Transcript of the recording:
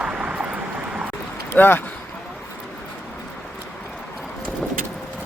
Yeah.